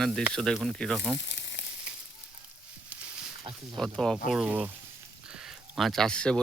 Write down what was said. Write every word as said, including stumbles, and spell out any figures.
দৃশ্য দেখুন কিরকম, কত অপূর্ব। মাছ আসছে।